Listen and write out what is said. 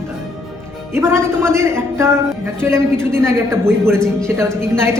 এবার আমি তোমাদের একটা, অ্যাকচুয়ালি আমি কিছুদিন আগে একটা বই পড়েছি, সেটা হচ্ছে ইগনাইটেড।